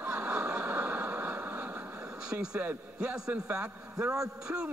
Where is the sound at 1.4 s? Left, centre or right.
Centre.